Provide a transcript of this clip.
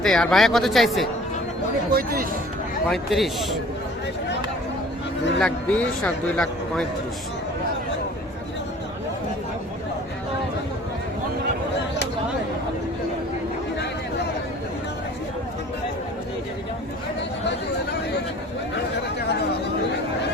আর ভাইয়া কত চাইছে? 35। 2 লাখ 20 আর 2 লাখ 35।